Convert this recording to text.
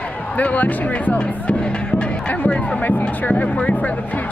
The election results. I'm worried for my future. I'm worried for the future.